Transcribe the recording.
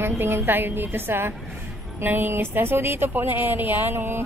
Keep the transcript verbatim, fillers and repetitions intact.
Tingin tayo dito sa nangingisda. So, dito po na area, nung